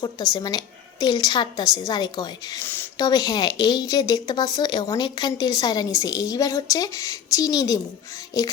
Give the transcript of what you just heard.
করতেছে, মানে তেল ছাড়তাছে যারে কয়। তবে হ্যাঁ, এই যে দেখতে পাচ্ছ অনেকখান তেল ছাড়া নিছে। এইবার হচ্ছে চিনি দেবো।